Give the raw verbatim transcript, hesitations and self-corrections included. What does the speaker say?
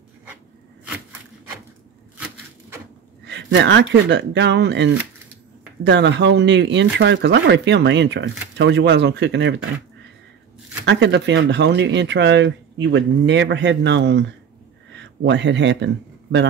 Now, I could have gone and done a whole new intro, 'cause I already filmed my intro. Told you what I was gonna cook and everything. I could have filmed a whole new intro. You would never have known what had happened. But